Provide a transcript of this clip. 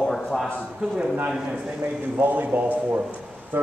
Our classes, because we have 9 minutes, they may do volleyball for